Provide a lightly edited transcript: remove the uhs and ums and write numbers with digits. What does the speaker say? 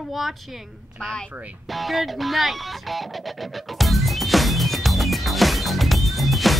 Watching. And I'm free. Good night.